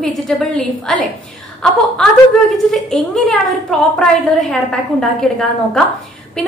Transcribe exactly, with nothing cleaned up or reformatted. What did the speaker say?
Vegetable leaf അല്ലെ. അപ്പോൾ അത് ഉപയോഗിച്ചിട്ട് എങ്ങനെയാണ് ഒരു പ്രോപ്പർ ആയിട്ടുള്ള ഒരു ഹെയർ പാക്ക് ഉണ്ടാക്കിയെടുക്കാന്ന് നോക്കാം. പിന്നെ.